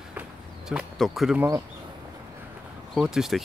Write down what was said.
ちょっと車放置してき